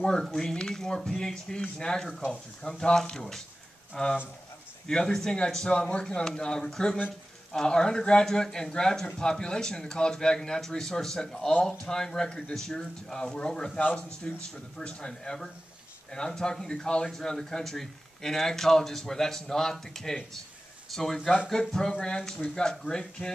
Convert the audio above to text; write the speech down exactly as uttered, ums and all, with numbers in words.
Work. We need more P H Ds in agriculture. Come talk to us. Um, the other thing I'd so I'm working on uh, recruitment. Uh, our undergraduate and graduate population in the College of Ag and Natural Resources set an all-time record this year. Uh, we're over a thousand students for the first time ever. And I'm talking to colleagues around the country in ag colleges where that's not the case. So we've got good programs, we've got great kids.